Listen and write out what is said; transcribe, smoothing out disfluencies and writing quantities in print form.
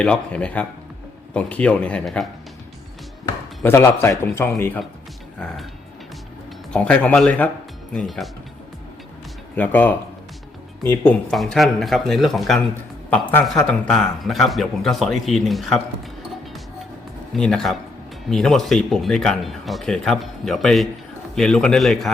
ล็อกเห็นไหมครับ ตรงเขี้ยวนี่เห็นไหมครับ มาสลับใส่ตรงช่องนี้ครับ ของใครของมันเลยครับ นี่ครับ แล้วก็ มีปุ่มฟังก์ชันนะครับ ในเรื่องของการปรับตั้งค่าต่างๆนะครับ เดี๋ยวผมจะสอนอีกทีหนึ่งครับ นี่นะครับ มีทั้งหมด 4 ปุ่มด้วยกัน โอเคครับ เดี๋ยวไปเรียนรู้กันได้เลยครับ